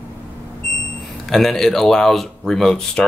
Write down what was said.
And then it allows remote start.